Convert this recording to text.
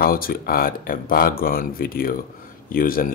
How to add a background video using